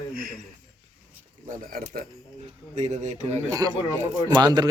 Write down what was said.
അടുത്ത ധീരത. മാന്ത്രിക.